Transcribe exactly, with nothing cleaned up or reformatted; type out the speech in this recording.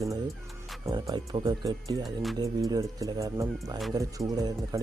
അങ്ങനെ പൈപ്പൊക്കെ കെട്ടി അതിന്റെ വീഡിയോ എടുത്തില്ല, കാരണം ഭയങ്കര ചൂടായിരുന്നു.